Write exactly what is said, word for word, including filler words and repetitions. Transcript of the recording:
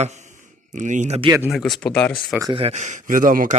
I na biedne gospodarstwa, hehe. Wiadomo,